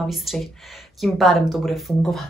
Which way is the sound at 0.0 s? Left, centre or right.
Centre.